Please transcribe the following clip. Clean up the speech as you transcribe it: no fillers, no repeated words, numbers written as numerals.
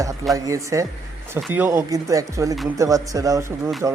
হাত লাগিয়েছে, যদিও ও কিন্তু অ্যাকচুয়ালি গুনতে পারছে না, ও শুধু।